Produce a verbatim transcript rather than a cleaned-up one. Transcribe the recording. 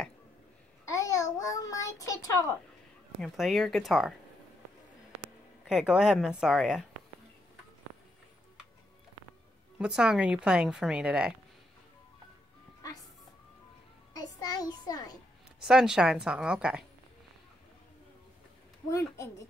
I will my guitar. You're gonna play your guitar. Okay, go ahead, Miss Aria. What song are you playing for me today? A, a sunshine. Sunshine song, okay. One and